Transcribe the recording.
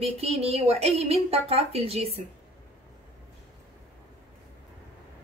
البيكيني وأي منطقة في الجسم.